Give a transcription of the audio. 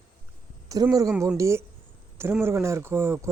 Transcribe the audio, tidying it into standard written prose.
Thirumuruganpoondi Thirumuruganar.